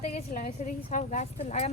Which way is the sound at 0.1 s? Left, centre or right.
Left.